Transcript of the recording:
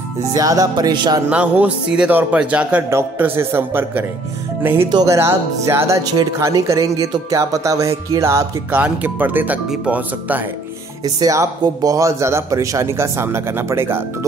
ज़्यादा परेशान ना हो, सीधे तौर पर जाकर डॉक्टर से संपर्क करें। नहीं तो अगर आप ज़्यादा छेड़खानी करेंगे तो क्या पता वह कीड़ा आपके कान के पर्दे तक भी पहुंच सकता है। इससे आपको बहुत ज़्यादा परेशानी का सामना करना पड़ेगा। तो।